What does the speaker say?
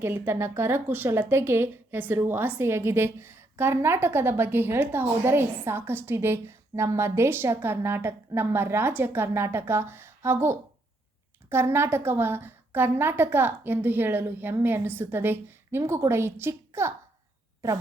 ತನ್ನ ಕರಕುಶಲತೆಗೆ ಹೆಸರುವಾಸಿಯಾಗಿದೆ. ಕರ್ನಾಟಕದ ಬಗ್ಗೆ ಹೇಳ್ತಾ ಹೋದರೆ ಸಾಕಷ್ಟಿದೆ. ನಮ್ಮ ದೇಶ ಕರ್ನಾಟಕ, ನಮ್ಮ ರಾಜ್ಯ ಕರ್ನಾಟಕ ಹಾಗೂ ಕರ್ನಾಟಕ ಎಂದು ಹೇಳಲು ಹೆಮ್ಮೆ ಅನ್ನಿಸುತ್ತದೆ. ನಿಮಗೂ ಕೂಡ ಈ ಚಿಕ್ಕ.